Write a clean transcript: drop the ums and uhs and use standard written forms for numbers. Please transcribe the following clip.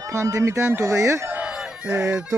Pandemiden dolayı.